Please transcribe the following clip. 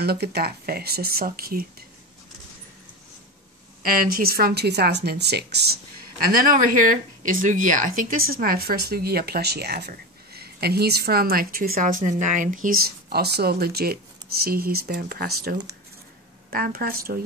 Look at that face, it's so cute. And he's from 2006. And then over here is Lugia. I think this is my first Lugia plushie ever. And he's from like 2009. He's also legit. See, he's Banpresto. Banpresto,